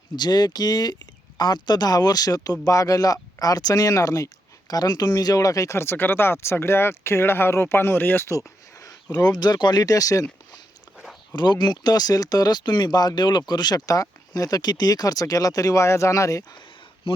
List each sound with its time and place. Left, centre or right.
0.2 s speech: left
4.7 s speech: left
8.3 s a sound: left
9.1 s speech: left
11.3 s speech: left